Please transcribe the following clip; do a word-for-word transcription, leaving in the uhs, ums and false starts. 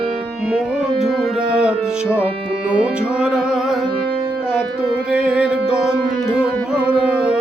মধুরাত স্বপ্ন ঝরা, আতরের গন্ধ ভরা।